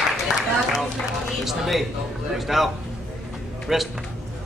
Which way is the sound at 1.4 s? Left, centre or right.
Centre.